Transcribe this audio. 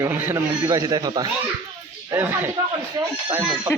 গম পাইছেনে? মোক দি পাইছে তাই ফটা। এই ভাই, তাই মোক।